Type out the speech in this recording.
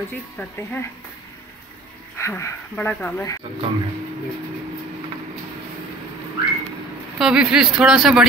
जी करते हैं, हाँ बड़ा काम है, कम है। तो अभी फ्रिज थोड़ा सा बढ़िया।